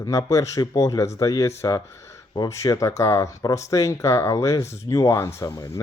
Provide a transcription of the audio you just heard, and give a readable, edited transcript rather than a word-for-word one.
На перший погляд, здається, вообще така простенька, але з нюансами.